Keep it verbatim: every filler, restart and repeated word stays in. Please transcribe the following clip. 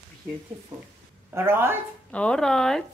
Beautiful. All right? All right.